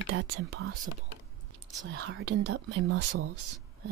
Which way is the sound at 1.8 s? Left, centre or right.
Right.